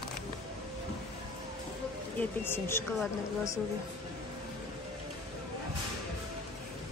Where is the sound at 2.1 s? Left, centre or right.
Centre.